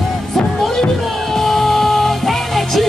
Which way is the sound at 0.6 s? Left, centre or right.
Centre.